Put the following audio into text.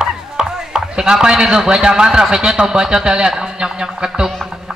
Ngapain itu baca mantra PC bacot ya lihat nyam nyam ketung.